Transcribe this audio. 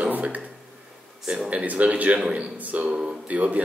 Perfect. And it's very genuine, so the audience.